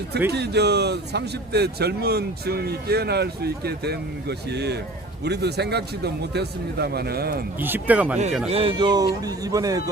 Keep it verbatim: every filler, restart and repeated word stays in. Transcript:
특히 저 삼십 대 젊은 층이 깨어날 수 있게 된 것이 우리도 생각지도 못했습니다마는 이십 대가 많이 깨어났죠. 예, 예, 저 우리 이번에 그